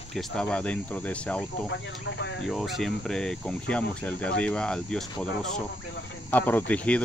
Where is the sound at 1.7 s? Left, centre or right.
Left.